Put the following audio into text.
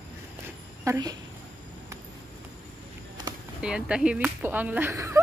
Aray. Ayan, tahimik po ang lahat.